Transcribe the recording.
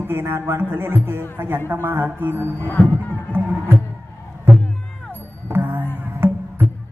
เกนานวันเขาเรียกลิเกขยันทำมาหากิน ได้